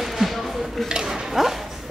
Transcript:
Oh.